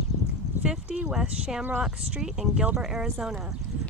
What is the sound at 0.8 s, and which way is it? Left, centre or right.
Speech, right.